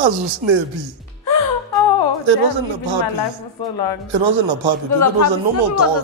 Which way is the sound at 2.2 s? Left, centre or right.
Right.